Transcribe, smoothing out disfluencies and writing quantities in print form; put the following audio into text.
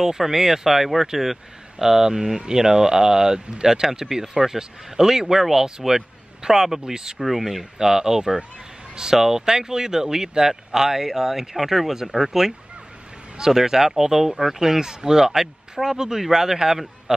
For me, if I were to, you know, attempt to beat the fortress, elite werewolves would probably screw me over. So thankfully, the elite that I encountered was an Erkling. So there's that. Although Erklings, I'd probably rather have a